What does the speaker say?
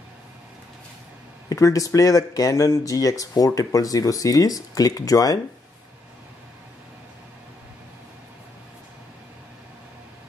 It will display the Canon GX4000 series. Click join.